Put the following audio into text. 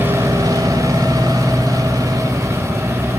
(no speech)